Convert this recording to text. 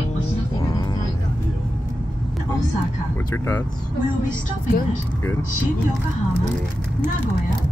Osaka. What's your thoughts? We will be stopping at Good. Shin Yokohama, Nagoya.